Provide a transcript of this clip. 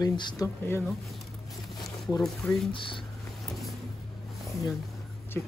Prints to. Ayan oh. Puro prints. Ayan. Check.